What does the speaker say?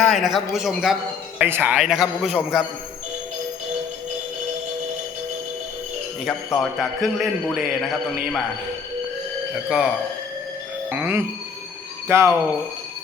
ง่ายนะครับคุณผู้ชมครับไปฉายนะครับคุณผู้ชมครับ นี่ครับต่อจากเครื่องเล่นบูเลนะครับ ตรงนี้มา แล้วก็ ของ เจ้า